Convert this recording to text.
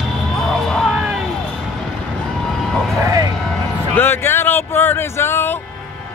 The ghetto bird is out.